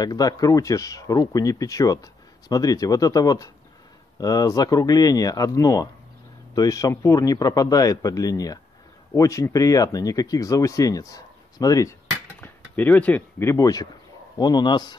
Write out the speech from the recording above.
Когда крутишь, руку не печет. Смотрите, вот это вот закругление одно. То есть шампур не пропадает по длине. Очень приятно, никаких заусенец. Смотрите, берете грибочек. Он у нас.